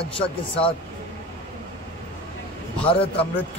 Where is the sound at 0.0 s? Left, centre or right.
Left.